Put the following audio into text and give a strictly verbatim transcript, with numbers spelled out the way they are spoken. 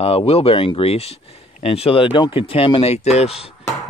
uh, wheel bearing grease. And so that I don't contaminate this,